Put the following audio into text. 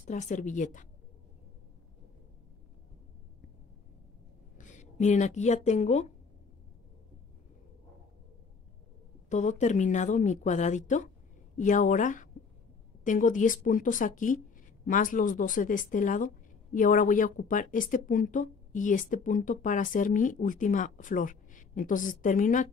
Nuestra servilleta. Miren, aquí ya tengo todo terminado mi cuadradito y ahora tengo 10 puntos aquí más los 12 de este lado y ahora voy a ocupar este punto y este punto para hacer mi última flor. Entonces termino aquí.